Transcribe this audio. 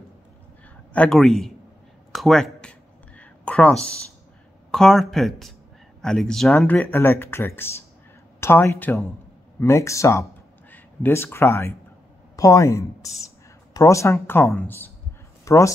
Agree, quick, cross, carpet, Alexandria Electrics, title, mix up, describe, points, pros and cons, pros.